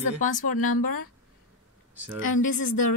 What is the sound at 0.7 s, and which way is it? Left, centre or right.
Speech, left.